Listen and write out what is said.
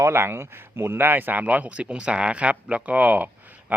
ล้อหลังหมุนได้ 360 องศาครับ แล้วก็